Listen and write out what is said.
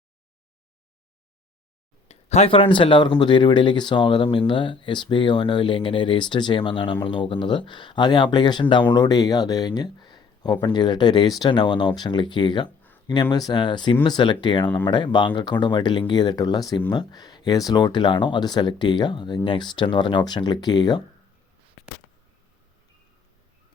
Hi friends, എല്ലാവർക്കും പുതിയൊരു വീഡിയോയിലേക്ക് സ്വാഗതം. ഇന്ന് SBI യോനോയിൽ എങ്ങനെ രജിസ്റ്റർ ചെയ്യാമെന്നാണ് നമ്മൾ നോക്കുന്നത്. ആദ്യം ആപ്ലിക്കേഷൻ ഡൗൺലോഡ് ചെയ്യുക. അത് കഴിഞ്ഞ് ഓപ്പൺ ചെയ്തിട്ട് രജിസ്റ്റർ now എന്ന ഓപ്ഷൻ ക്ലിക്ക് ചെയ്യുക. ഇനി നമ്മൾ സിമ്മ് സെലക്ട് ചെയ്യണം. നമ്മുടെ ബാങ്ക് അക്കൗണ്ടുമായിട്ട് ലിങ്ക് ചെയ്തിട്ടുള്ള സിമ്മ് ഏത് സ്ലോട്ടിലാണോ അത് സെലക്ട് ചെയ്യുക. അത് നെക്സ്റ്റ് എന്ന് പറഞ്ഞ ഓപ്ഷൻ ക്ലിക്ക് ചെയ്യുക.